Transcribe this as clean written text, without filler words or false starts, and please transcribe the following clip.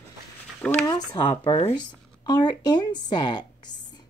Grasshoppers are insects.